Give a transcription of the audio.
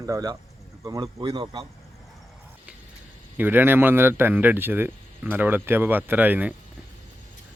ഉണ്ടാവില്ല. അപ്പോൾ നമ്മൾ പോയി നോക്കാം. ഇവിടെയാണ് നമ്മൾ ഇന്നലെ ടെന്റ് അടിച്ചത്. ഇന്നലെ ഇവിടെ എത്തിയപ്പോൾ 10:30 ആയിന്ന്.